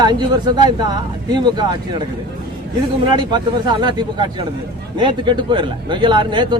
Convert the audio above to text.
5 வருஷம் தான் இந்த திமுக ஆட்சி நடக்குது. இதுக்கு முன்னாடி 10 வருஷம் அண்ணா திமுக ஆட்சி நடந்தது. நேத்து கெட்டு போயிடல நொய்யலாறு, நேத்து.